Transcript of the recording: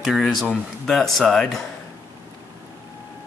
There is on that side.